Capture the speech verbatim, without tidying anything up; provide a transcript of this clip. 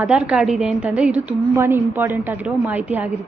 Aadhaar card ಇದೆ ಅಂತಂದರೆ ಇದು ತುಂಬಾ ಇಂಪಾರ್ಟೆಂಟ್ ಆಗಿರುವ ಮಾಹಿತಿ ಆಗಿರುತ್ತೆ.